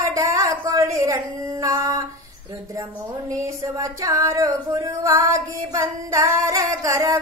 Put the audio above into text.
ಕೊಳ್ಳಿರಣ್ಣ. ರುದ್ರಮುನಿ ಶಿವಚಾರು ಗುರುವಾಗಿ ಬಂದಾರ.